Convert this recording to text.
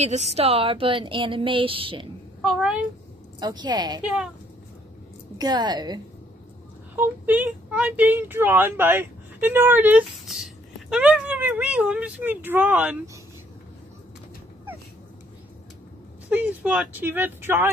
The star, but in animation. Alright. Okay. Yeah. Go. Help me. I'm being drawn by an artist. I'm not gonna be real. I'm just gonna be drawn. Please watch Yvette drawing.